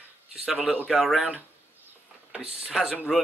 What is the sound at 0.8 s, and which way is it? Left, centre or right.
Speech, centre.